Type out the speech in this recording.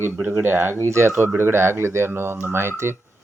ಬಿಡುಗಡೆ ಆಗಿದೆ ಅಥವಾ ಬಿಡುಗಡೆ ಆಗಲಿದೆ ಅನ್ನೋ ಒಂದು ಮಾಹಿತಿ.